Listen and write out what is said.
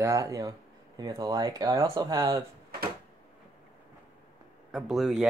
That, you know, hit me with a like. I also have a blue